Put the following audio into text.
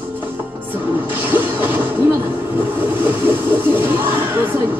そこ今だ。遅い。